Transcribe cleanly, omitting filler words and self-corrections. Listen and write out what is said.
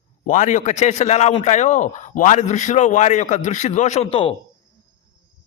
వారి యొక్క చేష్టలు ఎలా ఉంటాయో వారి దృష్టిలో, వారి యొక్క దృష్టి దోషంతో.